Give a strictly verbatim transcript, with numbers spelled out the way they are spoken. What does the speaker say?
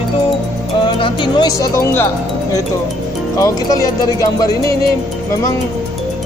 Itu e, nanti noise atau enggak gitu. Kalau kita lihat dari gambar ini, ini memang.